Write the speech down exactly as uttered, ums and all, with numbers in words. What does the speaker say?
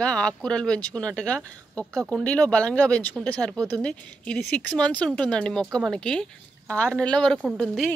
ఆకుకూరలు పెంచుకున్నట్టుగా ఒక్క కుండీలో బలంగా పెంచుకుంటే సరిపోతుంది. ఇది సిక్స్ మంత్స్ ఉంటుందండి మొక్క, మనకి ఆరు నెలల వరకు ఉంటుంది.